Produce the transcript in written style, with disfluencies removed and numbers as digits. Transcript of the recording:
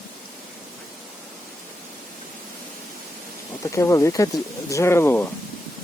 Отаке велике джерело.